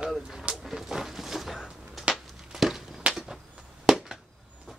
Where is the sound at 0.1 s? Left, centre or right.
Centre.